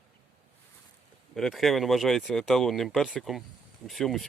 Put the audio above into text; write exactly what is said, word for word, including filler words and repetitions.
Red Heaven вважається еталонним персиком у всьому світі.